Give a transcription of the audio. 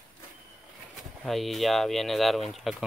Ahí ya viene Darwin ya con.